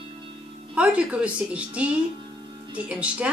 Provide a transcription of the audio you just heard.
Heute grüße ich die, die im Stern.